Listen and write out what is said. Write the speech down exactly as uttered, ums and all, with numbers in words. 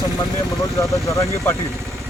सन्माननीय मनोजदादा जरांगे पाटील.